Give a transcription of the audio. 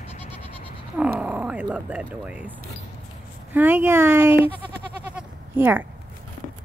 Oh, I love that noise. Hi, guys. Here.